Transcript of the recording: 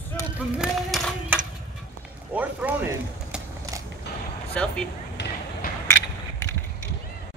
Superman! Or thrown in. Selfie.